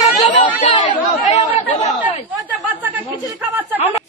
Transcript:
বাচ্চাকে খিচুড়ি খাওয়াচ্ছে।